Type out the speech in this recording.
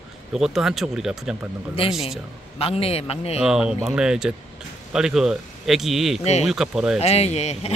요것도 한 촉 우리가 분양받는 걸로 네네. 하시죠. 막내. 막내 이제 빨리 그 애기 그 네. 우유값 벌어야지. 예.